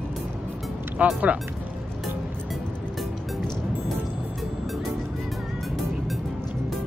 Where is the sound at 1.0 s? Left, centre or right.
Right.